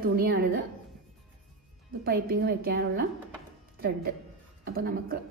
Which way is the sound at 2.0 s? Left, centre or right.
Right.